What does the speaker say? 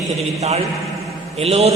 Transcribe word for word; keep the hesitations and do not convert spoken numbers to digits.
தெரிவித்தாள். எல்லோரும்.